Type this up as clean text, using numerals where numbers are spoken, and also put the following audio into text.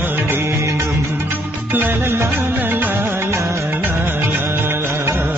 പാടേണം. ലലലാ.